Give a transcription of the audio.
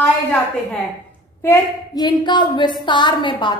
पाए जाते हैं। फिर इनका विस्तार में बात।